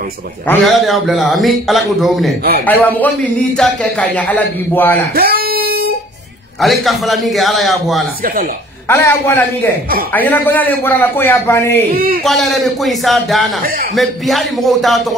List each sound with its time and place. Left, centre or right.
0.5 s a man's voice: centre
5.1 s guitar: right
6.6 s a man's voice: centre
8.8 s a man's voice: centre
13.6 s a man's voice: right
13.9 s a man's voice: centre